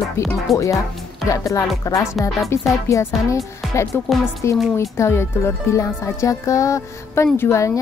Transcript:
Lebih empuk ya, nggak terlalu keras. Nah, tapi saya biasanya lek tuku mesti muidau ya dulur, bilang saja ke penjualnya.